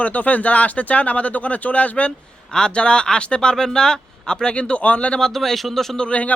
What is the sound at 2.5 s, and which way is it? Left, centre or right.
Speech, left.